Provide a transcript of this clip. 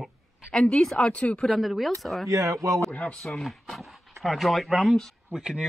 And these are to put under the wheels, or? Yeah, well, we have some hydraulic rams. We can